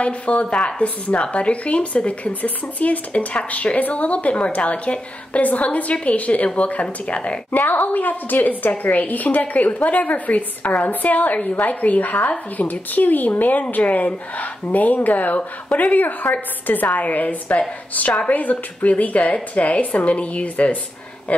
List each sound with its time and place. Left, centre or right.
0.0 s speech: left
7.5 s speech: left